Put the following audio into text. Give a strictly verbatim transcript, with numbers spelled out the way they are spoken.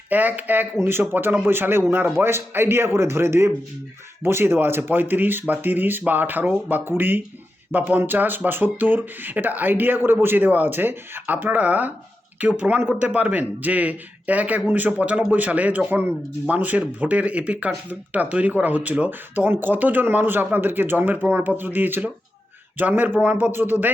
এক এক উনিশশো পঁচানব্বই সালে উনার বয়স আইডিয়া করে ধরে দিয়ে বসিয়ে দেওয়া আছে পঁয়ত্রিশ বা তিরিশ বা আঠারো বা কুড়ি বা পঞ্চাশ বা সত্তর, এটা আইডিয়া করে বসিয়ে দেওয়া আছে। আপনারা কেউ প্রমাণ করতে পারবেন যে এক এক উনিশশো পঁচানব্বই সালে যখন মানুষের ভোটের এপিক কার্ডটা তৈরি করা হচ্ছিল, তখন কতজন মানুষ আপনাদেরকে জন্মের প্রমাণপত্র দিয়েছিল? জন্মের প্রমাণপত্র তো দেয়।